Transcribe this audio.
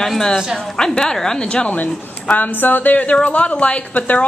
I'm better. I'm the gentleman. So they're a lot alike, but they're